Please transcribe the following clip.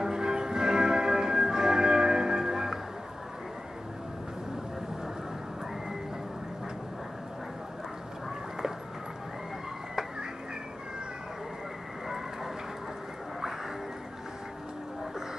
(no speech)